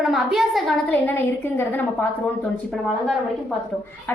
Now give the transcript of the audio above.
நம்ம அபியாச கானத்துல என்னென்ன இருக்குங்கிறத நம்ம பார்த்துருவோம்னு தோணுச்சு. இப்போ நம்ம அலங்காரம் வரைக்கும் பார்த்துட்டோம்.